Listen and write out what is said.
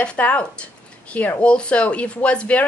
Left out here. Also, if was very